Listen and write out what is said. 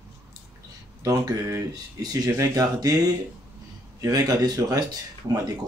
Donc ici, je vais garder ce reste pour ma décoration.